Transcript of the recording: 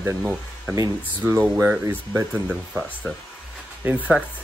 Than more. I mean, slower is better than faster. In fact,